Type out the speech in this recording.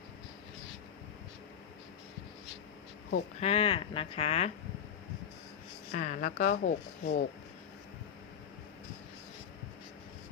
65 นะคะ แล้วก็66